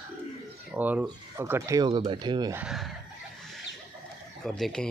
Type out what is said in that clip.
और इकट्ठे होकर बैठे हुए हैं। और देखें।